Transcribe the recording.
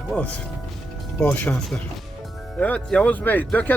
Olsun. Bol şanslar. Evet Yavuz Bey, döke.